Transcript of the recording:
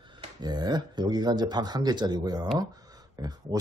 예, 여기가 이제 방 한 개짜리고요. 예,